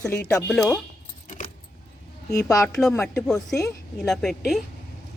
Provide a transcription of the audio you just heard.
అసలు ఈ టబ్లో ఈ పాట్లో మట్టి పోసి ఇలా పెట్టి.